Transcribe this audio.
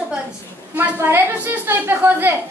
Απάντησε. Μας παρέπεμψε στο υπεχοδέ.